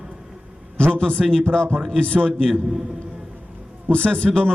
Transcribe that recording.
Жовто-синій прапор і сьогодні. Усе свідоме.